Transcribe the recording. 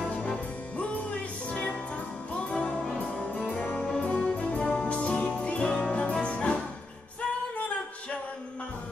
Můj svět a pol musí být tam znát, ráno na čele má.